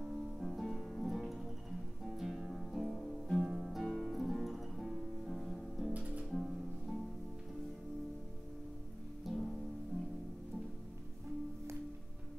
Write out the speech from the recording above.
(no speech)